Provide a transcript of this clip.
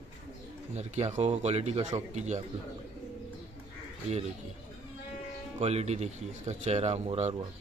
नर की आंखों का क्वालिटी का शौक कीजिए आप लोग। ये देखिए क्वालिटी देखिए, इसका चेहरा मोरा रुआ।